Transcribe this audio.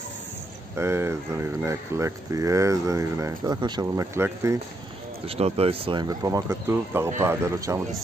איזה מבנה אקלקטי, איזה מבנה. קודם כל שאומרים אקלקטי, זה שנות ה-20, ופה מה כתוב? תרפ"ד, 1920.